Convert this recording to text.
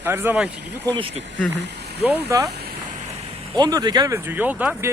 Her zamanki gibi konuştuk. Yolda 14'e gelmeden önce yolda bir